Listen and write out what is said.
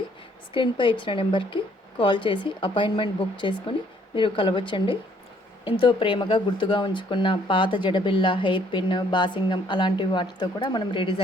స్క్రీన్పై ఇచ్చిన నెంబర్కి కాల్ చేసి అపాయింట్మెంట్ బుక్ చేసుకొని మీరు కలవచ్చండి. ఎంతో ప్రేమగా గుర్తుగా ఉంచుకున్న పాత జడబిళ్ళ, హెయిర్ పిన్, బాసింగం అలాంటి వాటితో కూడా మనం రీడిజైన్.